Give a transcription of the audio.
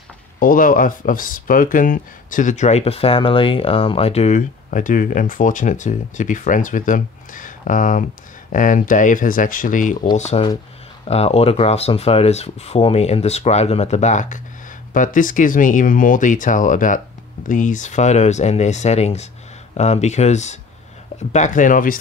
Although I've spoken to the Draper family, I am fortunate to be friends with them. And Dave has actually also autographed some photos for me and described them at the back. But this gives me even more detail about these photos and their settings, because back then, obviously,